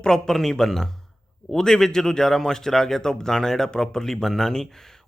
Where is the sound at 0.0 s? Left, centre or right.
Centre.